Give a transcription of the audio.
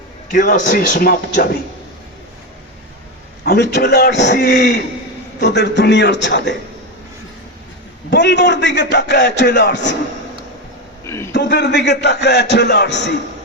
কে আসিস মাপ চাবি, আমি চলে আসছি তোদের দুনিয়ার ছাদে, বন্ধুর দিকে তাকায় চলে আসছি, তোদের দিকে তাকায় চলে আসছি।